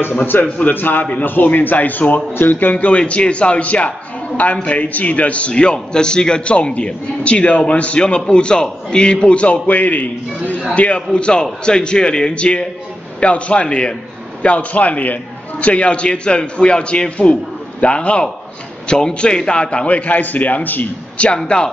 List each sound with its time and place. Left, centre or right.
0.1 s a man's voice: left
21.4 s a man's voice: centre